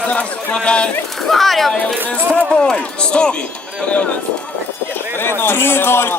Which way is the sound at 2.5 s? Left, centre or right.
Centre.